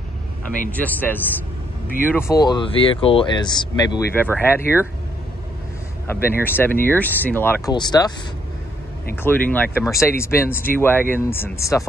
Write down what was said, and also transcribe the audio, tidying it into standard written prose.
I mean, just as beautiful of a vehicle as maybe we've ever had here. I've been here 7 years, seen a lot of cool stuff, including like the Mercedes-Benz G-Wagons and stuff.